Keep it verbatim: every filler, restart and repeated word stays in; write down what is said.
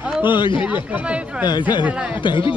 Oh, yeah, yeah. Come over and say hello. Thank you.